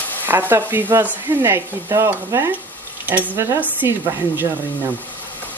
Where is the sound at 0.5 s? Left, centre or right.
Right.